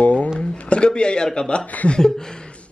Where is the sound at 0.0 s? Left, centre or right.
Left.